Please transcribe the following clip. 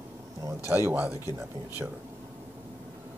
I want to tell you why they're kidnapping your children.